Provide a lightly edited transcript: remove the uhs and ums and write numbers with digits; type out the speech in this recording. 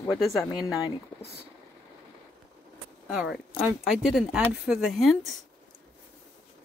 What does that mean 9 equals? Alright, I did an ad for the hint.